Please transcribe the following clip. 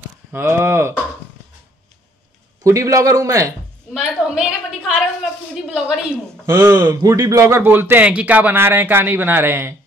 हाँ, foodie blogger हूँ मैं। मैं तो मेरे पर दिखा रहे हूँ, मैं फूडी ब्लॉगर ही हूँ। हाँ, फूडी ब्लॉगर बोलते हैं कि क्या बना रहे हैं क्या नहीं बना रहे हैं।